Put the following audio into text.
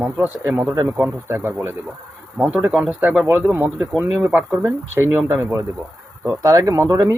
মন্ত্র আছে, এই মন্ত্রটা আমি কণ্ঠস্থ একবার বলে দেবো। মন্ত্রটি কণ্ঠস্থ একবার বলে দেবো। মন্ত্রটি কোন নিয়মে পাঠ করবেন সেই নিয়মটা আমি বলে দেবো। তো তার আগে মন্ত্রটা আমি